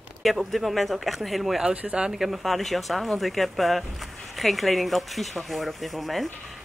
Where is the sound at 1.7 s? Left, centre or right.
Right.